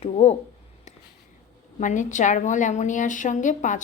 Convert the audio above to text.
H2O, মানে 4 মল অ্যামোনিয়ার সঙ্গে 5